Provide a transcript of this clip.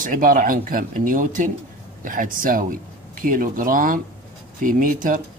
عبارة عن كم؟ نيوتن حتساوي كيلو جرام في متر.